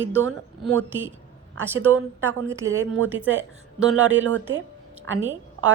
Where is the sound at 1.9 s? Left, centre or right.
Right.